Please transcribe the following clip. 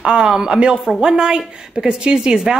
A meal for one night because Tuesday is Valentine's.